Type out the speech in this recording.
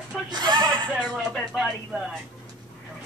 Pushing the button there a little bit, buddy, bud.